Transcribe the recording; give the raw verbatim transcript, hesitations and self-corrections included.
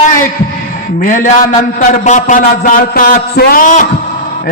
ऐक, मेल्यानंतर बापाला जाळता चोख.